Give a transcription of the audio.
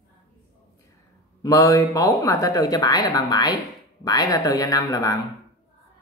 14 mà ta trừ cho 7 là bằng 7, 7 ta trừ cho 5 là bằng.